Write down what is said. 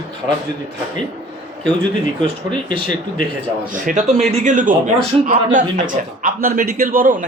খারাপ যদি থাকে, কেউ যদি রিকোয়েস্ট করে এসে একটু দেখে যাওয়া যায়। সেটা তো মেডিকেল করবে। অপারেশন করাটা ভিন্ন কথা। আপনার মেডিকেল বড়।